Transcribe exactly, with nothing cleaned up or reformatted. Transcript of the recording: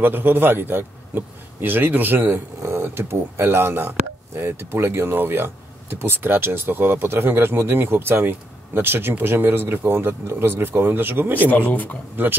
Trochę odwagi, tak? No, jeżeli drużyny typu Elana, typu Legionovia, typu Skra Częstochowa potrafią grać młodymi chłopcami na trzecim poziomie rozgrywkowym, rozgrywkowym, dlaczego my nie możemy? Dlaczego